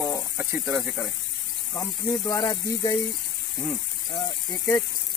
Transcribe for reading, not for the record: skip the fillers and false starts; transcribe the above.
अच्छी तरह से करें। कंपनी द्वारा दी गई एक एक।